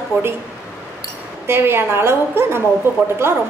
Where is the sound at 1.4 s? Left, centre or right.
Right.